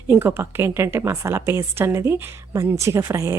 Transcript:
ఇంకో పక్క ఏంటంటే మసాలా పేస్ట్ అనేది మంచిగా ఫ్రై.